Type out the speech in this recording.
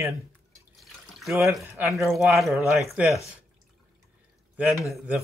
Do it underwater like this. Then the